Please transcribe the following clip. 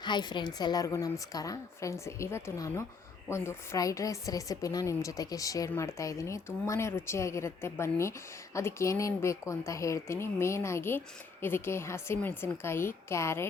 Hi friends, ಎಲ್ಲರಿಗೂ ನಮಸ್ಕಾರ. Friends, ಇವತ್ತು ನಾನು ಒಂದು ಫ್ರೈಡ್ ರೈಸ್ ರೆಸಿಪಿನ ನಿಮ್ಮ ಜೊತೆಗೆ ಶೇರ್ ಮಾಡ್ತಾಯಿದ್ದೀನಿ. ತುಂಬಾ ರುಚಿಯಾಗಿರುತ್ತೆ. ಬನ್ನಿ, ಅದಕ್ಕೆ ಏನೇನು ಬೇಕು ಅಂತ ಹೇಳ್ತೀನಿ. ಮೇನಾಗಿ ಇದಕ್ಕೆ ಹಸಿಮೆಣಸಿನ್ಕಾಯಿ, ಕ್ಯಾರೆಟ್.